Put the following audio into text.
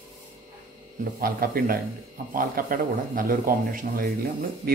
ഉണ്ട്, പാൽക്കപ്പ ഉണ്ടായിട്ടുണ്ട്. ആ പാൽക്കപ്പയുടെ കൂടെ നല്ലൊരു കോമ്പിനേഷൻ എന്നുള്ള രീതിയിൽ നമ്മൾ ബീഫ്.